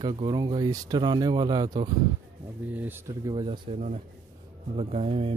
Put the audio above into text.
का गोरों का ईस्टर आने वाला है, तो अभी ईस्टर की वजह से इन्होंने लगाए हुए।